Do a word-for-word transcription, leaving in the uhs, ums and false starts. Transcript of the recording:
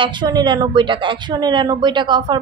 একশো নিরানব্বই টাকা, একশো নিরানব্বই টাকা অফার।